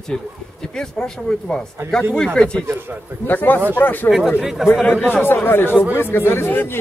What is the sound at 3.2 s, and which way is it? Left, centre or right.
Speech, left.